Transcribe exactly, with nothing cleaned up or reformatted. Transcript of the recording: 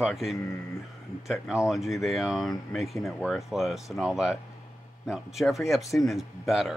Fucking technology they own, making it worthless and all that. Now, Jeffrey Epstein is better.